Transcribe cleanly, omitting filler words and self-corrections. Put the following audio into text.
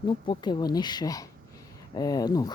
Ну, поки вони ще, ну,